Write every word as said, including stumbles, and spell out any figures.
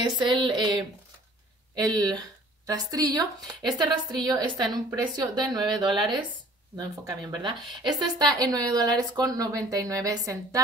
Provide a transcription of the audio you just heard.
Es el, eh, el rastrillo. Este rastrillo está en un precio de nueve dólares. No enfoca bien, ¿verdad? Este está en nueve dólares con noventa y nueve centavos.